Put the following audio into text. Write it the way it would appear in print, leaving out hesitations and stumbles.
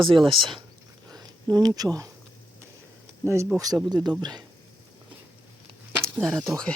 Заразилася. Ну нічого. Дай Бог, все буде добре. Зараз трохи.